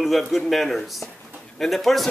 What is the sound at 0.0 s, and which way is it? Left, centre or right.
A man's voice, centre.